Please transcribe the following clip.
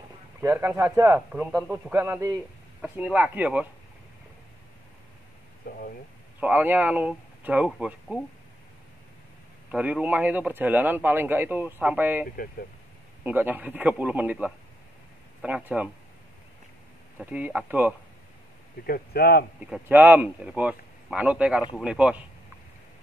Biarkan saja, belum tentu juga nanti kesini lagi ya, Bos. Soalnya? Soalnya anu, jauh, bosku. Dari rumah itu perjalanan paling enggak itu sampai 3 jam. Enggak nyampe 30 menit lah. Setengah jam. Jadi aduh. 3 jam. 3 jam jadi, Bos. Manut ya karo suhune, Bos.